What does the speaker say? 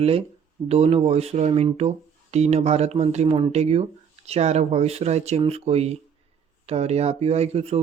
2 viceroy Minto, 3 Bharat मंत्री Montagu, 4 viceroy Chelmsford. तर या PYQचं.